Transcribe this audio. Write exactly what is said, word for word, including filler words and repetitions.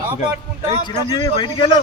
చిరంజీవి బయటికి వెళ్ళు.